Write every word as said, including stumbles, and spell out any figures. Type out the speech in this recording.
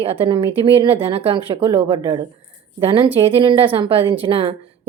అతను మితిమీరిన ధనకాంక్షకు లోబడ్డాడు. ధనం చేతినిండా సంపాదించినా.